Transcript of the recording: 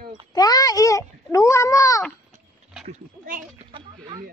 Ya, iya, dua mo.